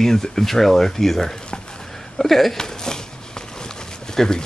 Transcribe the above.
Scenes and trailer teaser. Okay. It could be.